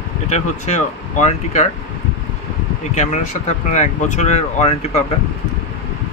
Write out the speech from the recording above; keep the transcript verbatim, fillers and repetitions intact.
এটা হচ্ছে warranty card. এই ক্যামেরার সাথে আপনারা এক বছরের ওয়ারেন্টি পাবেন।